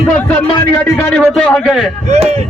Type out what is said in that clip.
सन्मान या ठिकाणी होतो आहे.